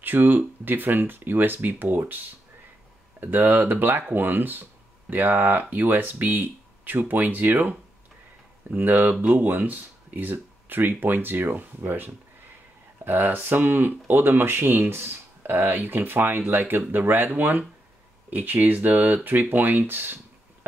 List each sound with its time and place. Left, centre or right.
0.0 s speech: right
8.7 s speech: right